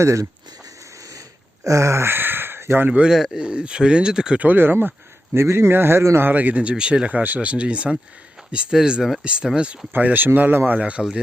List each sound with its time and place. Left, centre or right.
1.6 s a sound: right
2.0 s a sound: right
3.3 s speech: centre
4.4 s speech: right
5.4 s speech: right
6.1 s speech: right; by 7.1 s centre
7.1 s speech: right
7.3 s speech: right
9.9 s speech: right
10.8 s speech: right